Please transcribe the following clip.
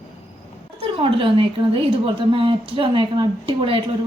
അടുത്തൊരു മോഡൽ വന്നേക്കണത് ഇതുപോലത്തെ മാറ്റിൽ വന്നേക്കണ അടിപൊളിയായിട്ടുള്ള ഒരു